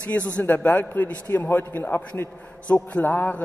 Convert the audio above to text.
Jesus in der Bergpredigt hier im heutigen Abschnitt so klare